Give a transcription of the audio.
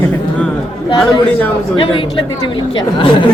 ആളും കൂടി ഞാൻ ഒന്ന് ഞാൻ വീട്ടിലെത്തിയിട്ട് വിളിക്കാം.